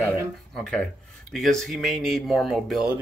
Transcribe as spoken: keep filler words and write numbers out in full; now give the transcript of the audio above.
Got it. Okay. Because he may need more mobility.